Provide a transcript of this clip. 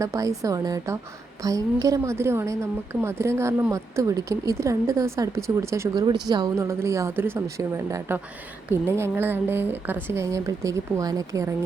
പായസമാണ് കേട്ടോ. ഭയങ്കര മധുരമാണേ, നമുക്ക് മധുരം കാരണം മത്ത് പിടിക്കും. ഇത് 2 ദിവസം അടുപ്പിച്ച് കുടിച്ചാൽ ഷുഗർ പിടിച്ച് ചാവും എന്നുള്ളതിൽ യാതൊരു സംശയവും വേണ്ട കേട്ടോ. പിന്നെ ഞങ്ങൾ ദാണ്ട് കുറച്ച് കഴിഞ്ഞപ്പോഴത്തേക്ക് പോകാനൊക്കെ ഇറങ്ങി.